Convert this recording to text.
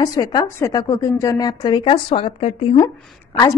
Shweta, Shweta cooking zone में आप सभी का स्वागत करती हूँ। आज।